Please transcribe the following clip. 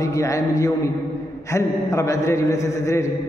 عامل يومي، هل ربع دراري ولا ثلاثة دراري؟